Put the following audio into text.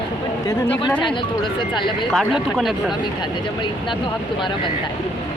ते तर निघलं रे. चॅनल थोडंसं चाललं पाहिजे. थोडा काढलं तू connector. खट्टा, थोडा मिठा, त्याच्यामुळे इतना तो हक तुम्हाला बनता है.